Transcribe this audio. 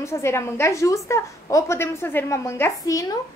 Fazer a manga justa ou podemos fazer uma manga sino.